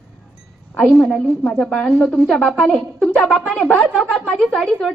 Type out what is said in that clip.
आई म्हणाली, माझ्या बाळांनो, तुमच्या बापाने भर चौकात माझी साडी सोड.